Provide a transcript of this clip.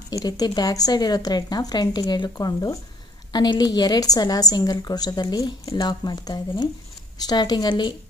ಈ ರೀತಿ back side ಇರೋ ಥ್ರೆಡ್ನ ಫ್ರಂಟಿಗೆ ಎಳ್ಕೊಂಡು ನಾನಿಲ್ಲಿ 2 ಸಲ ಸಿಂಗಲ್ ಕ್ರೋಶದಲ್ಲಿ ಲಾಕ್ ಮಾಡ್ತಾ ಇದ್ದೀನಿ. ಸ್ಟಾರ್ಟಿಂಗಲ್ಲಿ.